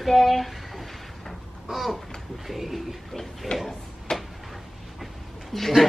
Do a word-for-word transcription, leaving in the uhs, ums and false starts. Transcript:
Day. Oh, okay. Thank you.